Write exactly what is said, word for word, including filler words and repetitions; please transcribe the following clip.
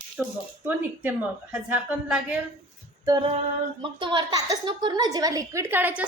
तो बघ, तो निघते. मग हा झाकण लागेल तर अं, मग तो वर आताच नको करू ना, जेव्हा लिक्विड काढायचं.